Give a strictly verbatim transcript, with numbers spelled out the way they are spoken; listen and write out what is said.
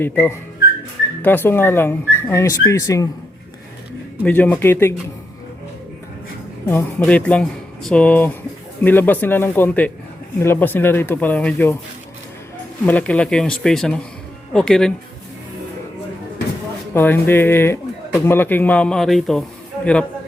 Dito. Kaso nga lang, ang spacing medyo makitig. Oh, maliit lang. So, nilabas nila ng konti. Nilabas nila rito para medyo malaki-laki yung space, ano. Okay rin. Para hindi pag malaking mama rito, hirap.